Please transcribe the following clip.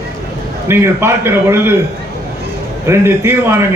நீங்கள் பார்க்கிற பொழுது ரெண்டு தீர்மானங்கள்.